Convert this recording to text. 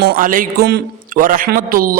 அலைக்கும் வரஹ்மத்துல்லாஹி.